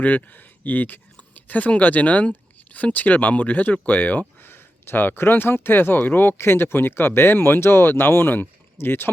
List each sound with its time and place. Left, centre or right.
0.0 s speech: left